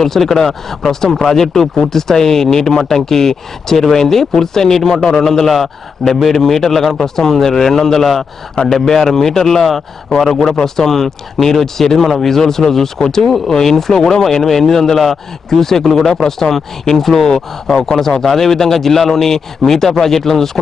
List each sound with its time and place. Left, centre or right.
0.0 s speech: centre